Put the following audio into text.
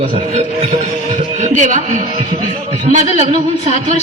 देवा, माझं लग्न होऊन 7 वर्ष.